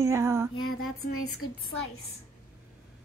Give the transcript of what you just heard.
Yeah. Yeah, that's a nice good slice.